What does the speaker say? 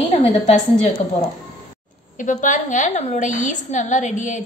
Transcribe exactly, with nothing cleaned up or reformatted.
நம்ம இதை பிசைஞ்சு வைக்க போகிறோம். இப்போ பாருங்கள், நம்மளோட ஈஸ்ட் நல்லா ரெடி ஆயிடுச்சு.